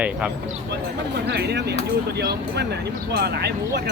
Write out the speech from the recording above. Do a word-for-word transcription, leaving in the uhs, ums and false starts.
ครับ มันมันหายนะครับเนี่ยอยู่ตัวเดียวมันน่ะนี่มันว่าหลายหมูว่า